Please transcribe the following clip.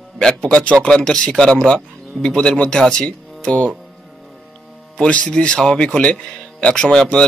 এক প্রকার চক্রান্তের শিকার, আমরা বিপদের মধ্যে আছি। তো পরিস্থিতি স্বাভাবিক হলে একসময় আপনাদের।